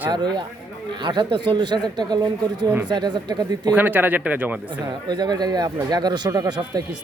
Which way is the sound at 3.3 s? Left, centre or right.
Right.